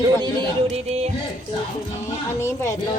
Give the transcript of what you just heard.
ดูดีๆดูดี ดูตัวนี้ อันนี้800